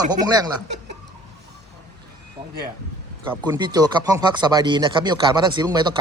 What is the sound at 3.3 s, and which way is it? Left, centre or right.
Speech, centre.